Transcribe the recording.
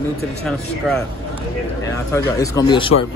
New to the channel, subscribe. And I told y'all it's gonna be a short.